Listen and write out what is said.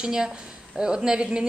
Одне відмінити.